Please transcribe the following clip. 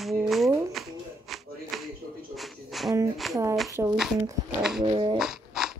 Wool on top so we can cover it.